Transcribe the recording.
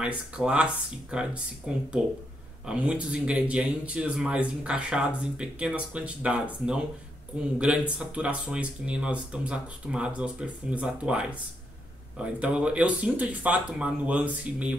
Mais clássica de se compor. Há muitos ingredientes, mas encaixados em pequenas quantidades, não com grandes saturações que nem nós estamos acostumados aos perfumes atuais. Então eu sinto de fato uma nuance meio